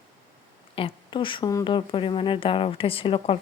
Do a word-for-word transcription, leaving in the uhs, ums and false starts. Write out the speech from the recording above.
এত সুন্দর পরিমাণের দাঁড়া উঠেছিল।